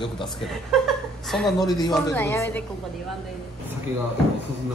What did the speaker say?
よく出すけど、そんなノリで言わんといてください。そんなんやめて、ここで言わんといて。酒が進んで。